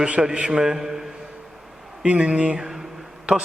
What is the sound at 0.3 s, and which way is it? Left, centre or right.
Mantra, right.